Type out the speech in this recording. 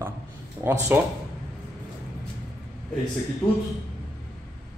Tá? Ó só. É isso aqui tudo.